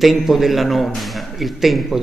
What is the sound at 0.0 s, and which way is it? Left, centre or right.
A man's voice, centre.